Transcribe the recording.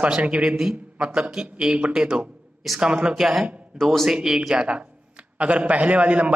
की वृद्धि मतलब कि 1/2, इसका मतलब क्या है, 2 से 1 ज़्यादा। अगर पहले वाली लंबाई।